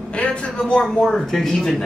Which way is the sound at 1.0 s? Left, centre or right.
Centre.